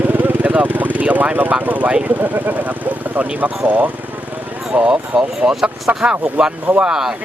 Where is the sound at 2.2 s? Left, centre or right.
Right.